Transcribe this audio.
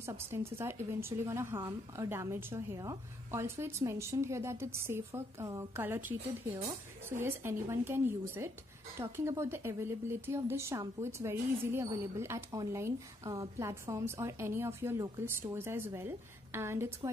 Substances are eventually gonna harm or damage your hair. Also, it's mentioned here that it's safe for color treated hair, so yes, anyone can use it. Talking about the availability of this shampoo, it's very easily available at online platforms or any of your local stores as well, and it's quite